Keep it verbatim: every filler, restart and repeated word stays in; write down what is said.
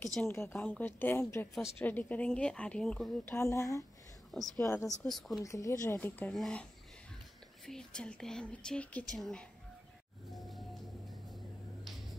Kitchen का काम करते हैं, ब्रेकफास्ट रेडी करेंगे, आर्यन को भी उठाना है, उसके बाद उसको स्कूल के लिए रेडी करना है। तो फिर चलते हैं नीचे किचन में।